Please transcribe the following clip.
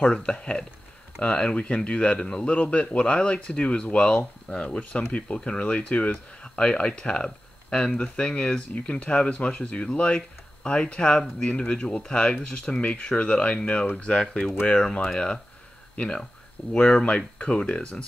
Part of the head. And we can do that in a little bit. What I like to do as well, which some people can relate to, is I tab. And the thing is, you can tab as much as you'd like. I tab the individual tags just to make sure that I know exactly where my code is. And